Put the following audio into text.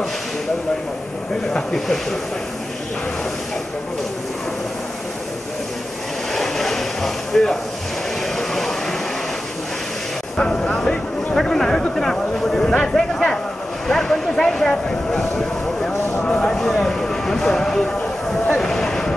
Sir, Shekhar sir, sir కొంచెం side sir.